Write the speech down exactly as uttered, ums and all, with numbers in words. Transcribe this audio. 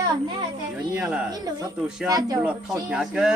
Nhớ nha là sao tu xe của là thao nhà cơ.